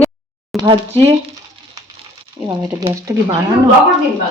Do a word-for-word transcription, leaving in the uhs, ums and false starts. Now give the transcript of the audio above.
ভাজছি। এ বাবা, এটা গ্যাসটা কি বানানো?